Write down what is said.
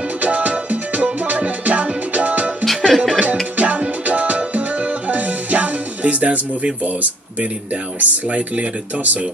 This dance move involves bending down slightly at the torso.